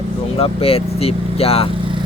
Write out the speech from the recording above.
ถุงละ 80 จ้า